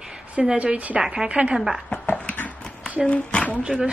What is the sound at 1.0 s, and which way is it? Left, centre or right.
Speech, centre.